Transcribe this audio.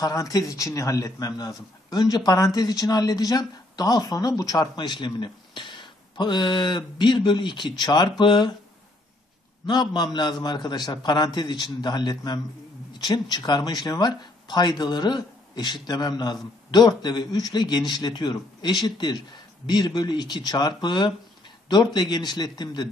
Parantez içini halletmem lazım. Önce parantez içini halledeceğim. Daha sonra bu çarpma işlemini. 1 bölü 2 çarpı ne yapmam lazım arkadaşlar? Parantez içinde halletmem için çıkarma işlemi var. Paydaları eşitlemem lazım. 4 ile ve 3 ile genişletiyorum. Eşittir 1 bölü 2 çarpı 4 ile genişlettiğimde.